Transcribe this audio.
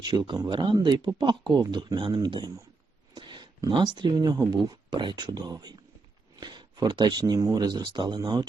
Чілком веранди і попахкував духмяним димом. Настрій у нього був пречудовий. Фортечні мури зростали на очах.